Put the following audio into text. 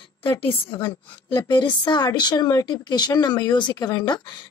37. இல்லை பெருசாக addition multiplication நம்ம யோசிக்க வேண்டாம்.